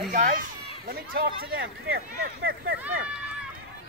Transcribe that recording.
Hey guys, let me talk to them. Come here, come here, come here, come here, come here.